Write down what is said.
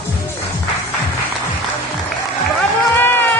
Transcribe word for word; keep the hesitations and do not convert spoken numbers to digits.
Bravo.